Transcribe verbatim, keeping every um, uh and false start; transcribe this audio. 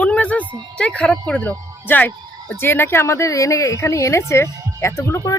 মন মেজাজটাই খারাপ করে দিল। যাই, যে নাকি আমাদের এনে এখানে এনেছে এতগুলো করে।